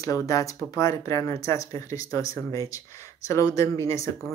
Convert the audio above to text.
Lăudați, popoare prea înălțați pe Hristos în veci. Să lăudăm bine, să